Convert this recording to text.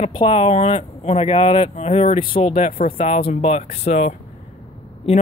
A plow on it when I got it. I already sold that for $1,000. So, you know.